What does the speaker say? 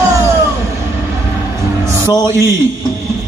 所以。